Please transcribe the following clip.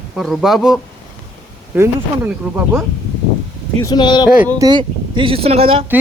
మరి రుబాబు ఏం చూసుకుంటా నీకు రుబాబు? తీస్తున్నా కదా బాబు. తీసిస్తున్నా కదా.